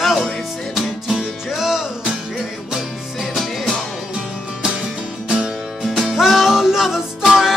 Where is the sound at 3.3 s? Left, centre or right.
Centre.